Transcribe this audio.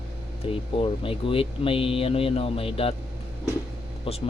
3, 4. May guhit, may ano yan oh, may dot. Tapos.